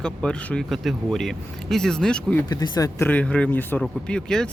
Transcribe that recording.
Першої категорії. І зі знижкою 53 гривні 40 копійок. Яйця.